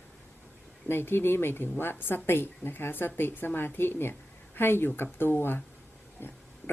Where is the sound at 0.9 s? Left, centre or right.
Left.